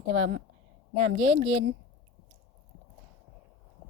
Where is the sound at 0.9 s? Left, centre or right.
Right.